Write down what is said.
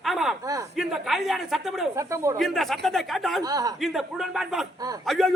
ஆமா, இந்த கைதியான சத்தம் போடும். சத்தம் போடும். இந்த சத்தத்தை கேட்டால் இந்த குருடன் பார்ப்பான். ஐயோ.